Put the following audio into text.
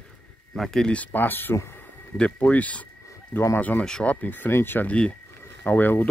Naquele espaço depois do Amazonas Shopping, frente ali ao